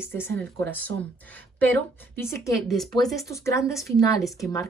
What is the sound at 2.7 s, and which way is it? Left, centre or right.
Speech, centre.